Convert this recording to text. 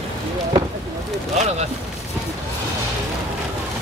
好，两个。